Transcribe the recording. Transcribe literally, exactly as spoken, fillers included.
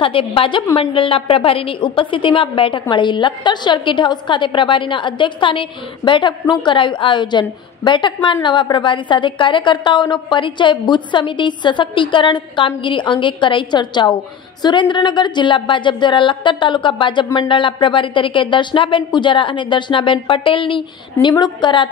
ખાતે ભાજપ મંડળના પ્રભારીની ઉપસ્થિતિમાં બેઠક મળી. લખતર સર્કિટ હાઉસ ખાતે પ્રભારીના અધ્યક્ષસ્થાને બેઠકનું કરાયું આયોજન. બેઠકમાં નવા પ્રભારી સાથે કાર્યકર્તાઓનો પરિચય, બૂથ સમિતિ સશક્તિકરણ કામગીરી અંગે કરાઈ ચર્ચાઓ. સુરેન્દ્રનગર જિલ્લા ભાજપ દ્વારા લખતર તાલુકા ભાજપ મંડળના પ્રભારી તરીકે દર્શનાબેન પૂજારા અને દર્શનાબેન પટેલની નિમણૂક કરાતા.